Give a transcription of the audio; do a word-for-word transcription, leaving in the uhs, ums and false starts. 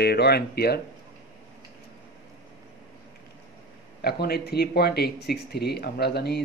Ampere. এখন এই three point eight six three আমরা জানি।